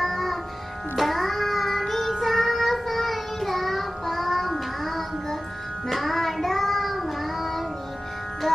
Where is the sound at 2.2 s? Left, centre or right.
Centre.